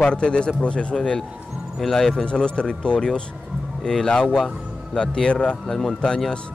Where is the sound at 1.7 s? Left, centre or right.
Centre.